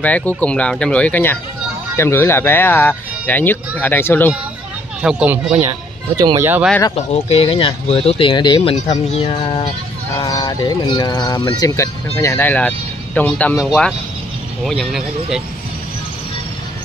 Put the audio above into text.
Vé cuối cùng là 150 cả nhà. 150 là vé rẻ nhất ở đằng sau lưng sau cùng cả nhà. Nói chung mà giá vé rất là ok cả nhà, vừa túi tiền để mình tham gia, để mình xem kịch cả nhà. Đây là trung tâm văn hóa. Ủa nhận nè các chú chị.